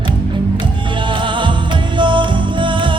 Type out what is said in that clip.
อย่าไปหลงเพลิ